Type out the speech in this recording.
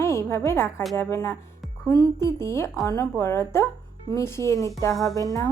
এইভাবে রাখা যাবে না, খুন্তি দিয়ে অনবরত মিশিয়ে নিতে হবে, না।